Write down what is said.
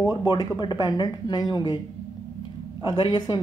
और बॉडी के ऊपर डिपेंडेंट नहीं होंगे। अगर ये।